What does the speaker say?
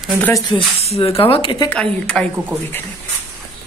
დღეს თუ ეს გავაკეთე, კაი გოგო ვიქნები.